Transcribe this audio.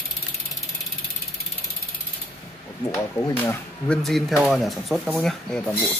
Một bộ cấu hình nguyên zin theo nhà sản xuất các bác nhé. Đây là toàn bộ.